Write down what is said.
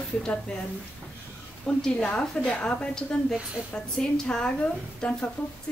Gefüttert werden. Und die Larve der Arbeiterin wächst etwa 10 Tage, dann verpuppt sie.